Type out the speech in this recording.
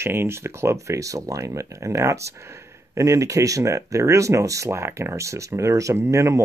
Change the clubface alignment, and that's an indication that there is no slack in our system. There is a minimal